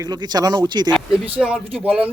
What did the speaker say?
এগুলো কি চালানো উচিত? এ বিষয়ে আমার কিছু বলার।